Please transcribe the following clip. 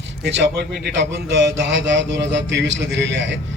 याची appointment date आपण 10/10/2023ला दिलेली आहे.